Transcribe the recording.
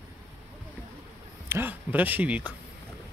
Борщевик.